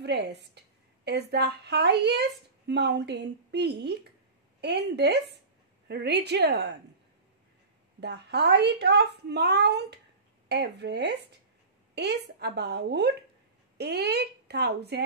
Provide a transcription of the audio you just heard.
Everest is the highest mountain peak in this region. The height of Mount Everest is about 8,000.